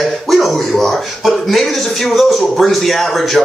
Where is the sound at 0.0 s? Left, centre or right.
Centre.